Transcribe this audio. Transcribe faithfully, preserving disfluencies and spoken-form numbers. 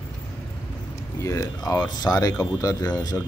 ये और सारे कबूतर जो है सो।